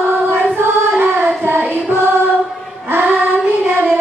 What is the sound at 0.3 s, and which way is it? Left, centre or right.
Singing, right.